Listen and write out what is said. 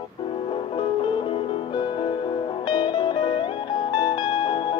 (no speech)